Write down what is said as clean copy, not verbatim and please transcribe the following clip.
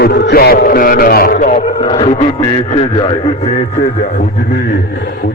চাপ নেয় না, শুধু নেচে যায়, নেচে যায়, বুঝলি?